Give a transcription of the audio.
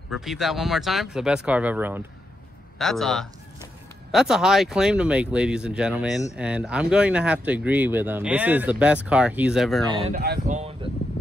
Repeat that one more time. It's the best car I've ever owned. That's a high claim to make, ladies and gentlemen, and I'm going to have to agree with him. This is the best car he's ever owned. And I've owned